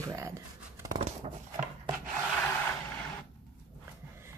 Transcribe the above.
Bread.